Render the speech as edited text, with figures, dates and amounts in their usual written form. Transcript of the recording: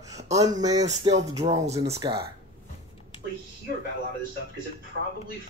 Unmanned stealth drones in the sky. Hear about a lot of this stuff because it probably